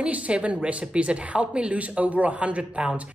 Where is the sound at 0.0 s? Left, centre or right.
Right.